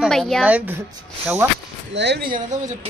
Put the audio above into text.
भैया। क्या हुआ? लाइव नहीं जाना था मुझे।